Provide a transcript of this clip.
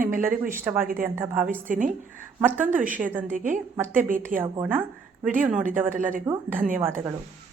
ನಿಮ್ಮೆಲ್ಲರಿಗೂ ಇಷ್ಟವಾಗಿದೆ ಅಂತ ಭಾವಿಸ್ತೀನಿ. ಮತ್ತೊಂದು ವಿಷಯದೊಂದಿಗೆ ಮತ್ತೆ ಭೇಟಿಯಾಗೋಣ. ವಿಡಿಯೋ ನೋಡಿದವರೆಲ್ಲರಿಗೂ ಧನ್ಯವಾದಗಳು.